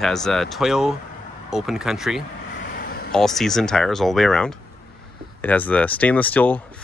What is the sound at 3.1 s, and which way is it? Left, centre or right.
Speech, centre.